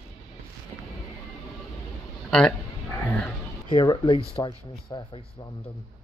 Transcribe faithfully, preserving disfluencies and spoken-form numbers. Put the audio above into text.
At here at Leeds Station in South East London.